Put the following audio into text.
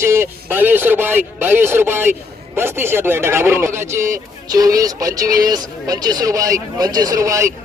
22 रुपये, 22 रुपये, 35 येत भेंड्या, घाबरून नका. 24, 25, 25 रुपये, 25 रुपये.